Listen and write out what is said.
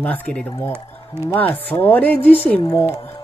ますけれども、まあ、それ自身も、